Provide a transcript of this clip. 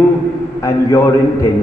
And your intention.